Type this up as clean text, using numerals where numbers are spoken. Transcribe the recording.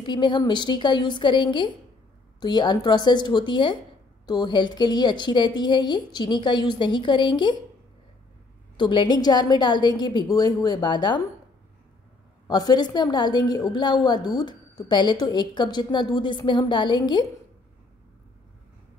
में हम मिश्री का यूज़ करेंगे, तो ये अनप्रोसेस्ड होती है तो हेल्थ के लिए अच्छी रहती है। ये चीनी का यूज़ नहीं करेंगे। तो ब्लेंडिंग जार में डाल देंगे भिगोए हुए बादाम और फिर इसमें हम डाल देंगे उबला हुआ दूध। तो पहले तो 1 कप जितना दूध इसमें हम डालेंगे।